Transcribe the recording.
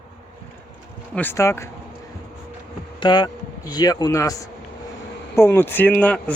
Ось так. Та є у нас повноцінна.